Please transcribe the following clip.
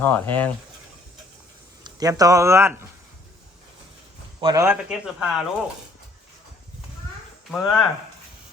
ฮอดแฮง เตรียมตัวเอื้อน อ้วนเอ้ย ไปเก็บเสื้อผ้าลูก เมือ